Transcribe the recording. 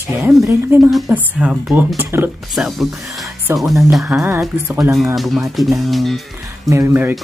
Siyempre na may mga pasabog. Charot, pasabog. So, unang lahat, gusto ko lang bumati ng Merry Merry.